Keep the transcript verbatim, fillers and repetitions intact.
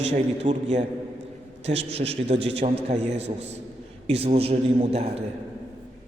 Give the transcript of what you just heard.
Dzisiaj liturgię, też przyszli do Dzieciątka Jezus i złożyli Mu dary.